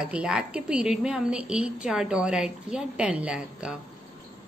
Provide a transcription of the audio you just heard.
Lag के period में हमने एक चार्ट और ऐड किया 10 लाख का।